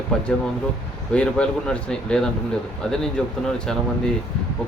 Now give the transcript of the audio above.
1800, 1000 రూపాయలు కూడా నడిచినాయి, లేదంటం లేదు. అదే నేను చెప్తున్నాను, చాలామంది.